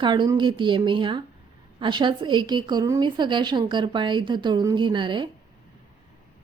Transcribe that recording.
काढून घेते मी ह्या. अशाच एक एक करून मी सगळ्या शंकरपाळ्या इथं तळून घेणार आहे.